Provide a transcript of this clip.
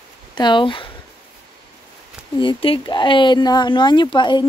Então, a gente, no ano.